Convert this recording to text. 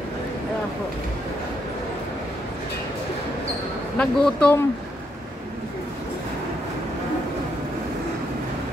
Ayan po. Nagutom.